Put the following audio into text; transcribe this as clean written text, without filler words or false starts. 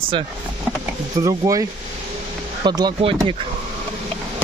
Другой подлокотник.